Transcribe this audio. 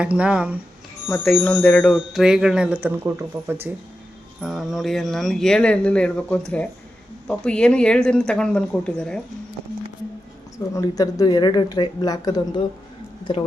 ಬ್ಯಾಗ್ನ ಮತ್ತು ಇನ್ನೊಂದೆರಡು ಟ್ರೇಗಳನ್ನೆಲ್ಲ ತಂದುಕೊಟ್ರು ಪಾಪಜ್ಜಿ. ನೋಡಿ, ನನಗೆ ಹೇಳೇ ಇರಲಿಲ್ಲ ಹೇಳಬೇಕು ಅಂದರೆ, ಪಾಪ ಏನು ಹೇಳ್ದೇನೆ ತಗೊಂಡು ಬಂದು ಕೊಟ್ಟಿದ್ದಾರೆ. ಸೊ ನೋಡಿ, ಈ ಥರದ್ದು ಎರಡು ಟ್ರೇ, ಬ್ಲ್ಯಾಕದೊಂದು, ಈ ಥರ.